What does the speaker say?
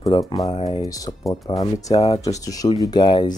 Put up my support parameter just to show you guys.